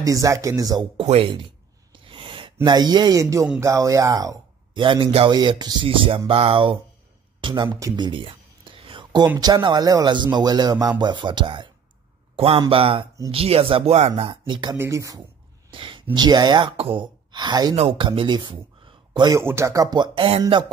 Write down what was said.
Zake ni za ukweli, na yeye ndio ngao yao, yaani ngao yetu sisi ambao tunamkimbilia. Kwa mchana wa leo lazima uelewe mambo yafuatayo, kwamba njia za Bwana ni kamilifu, njia yako haina ukamilifu. Kwa hiyo utakapoenda